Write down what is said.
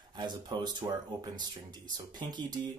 as opposed to our open string D. So pinky D